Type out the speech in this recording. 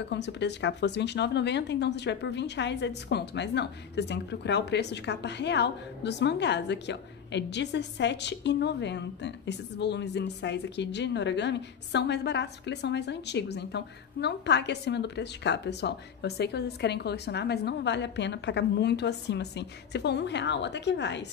Como se o preço de capa fosse R$ 29,90, então se tiver por R$ 20 é desconto. Mas não, vocês têm que procurar o preço de capa real dos mangás aqui, ó. É R$ 17,90. Esses volumes iniciais aqui de Noragami são mais baratos porque eles são mais antigos. Então, não pague acima do preço de capa, pessoal. Eu sei que vocês querem colecionar, mas não vale a pena pagar muito acima, assim. Se for R$ 1, até que vai.